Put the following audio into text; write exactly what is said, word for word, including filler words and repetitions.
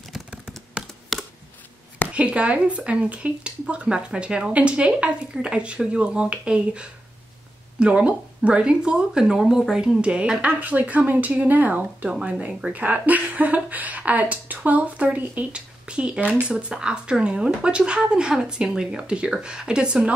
Hey guys, I'm Kate, welcome back to my channel, and today I figured I'd show you along a normal writing vlog, a normal writing day. I'm actually coming to you now, don't mind the angry cat, at twelve thirty-eight p m, so it's the afternoon. What you have and haven't seen leading up to here. I did some